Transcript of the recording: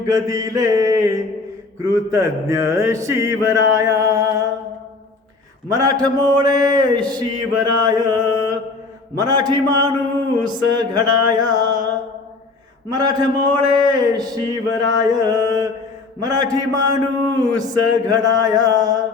दिले कृतज्ञ शिवराया. मराठमोळे शिवराय, मराठी माणूस घडाया. मराठमोळे शिवराय, मराठी माणूस घडाया.